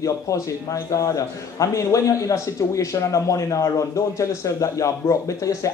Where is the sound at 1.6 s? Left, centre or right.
Left.